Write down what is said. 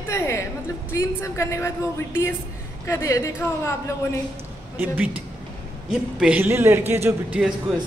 तो है, मतलब क्लीन सब करने के बाद वो BTS का देखा होगा आप लोगों ने। ये पहली लड़की है जो BTS को।